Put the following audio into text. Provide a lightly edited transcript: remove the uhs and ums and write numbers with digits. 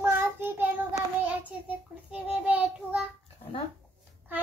Mask भी पहनूंगा, मैं अच्छे से कुर्सी में बैठूंगा। खाना।